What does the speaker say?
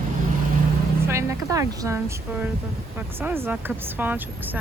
Şu ev ne kadar güzelmiş bu arada. Baksanıza, kapısı falan çok güzel.